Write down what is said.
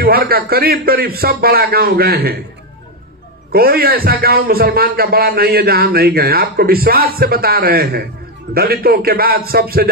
शिवहर का करीब करीब सब बड़ा गांव गए हैं। कोई ऐसा गांव मुसलमान का बड़ा नहीं है जहां नहीं गए। आपको विश्वास से बता रहे हैं, दलितों के बाद सबसे।